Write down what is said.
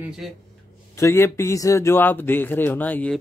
नीचे। तो ये पीस जो आप देख रहे हो ना, ये।